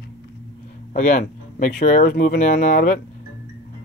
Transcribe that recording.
Again, make sure air is moving in and out of it.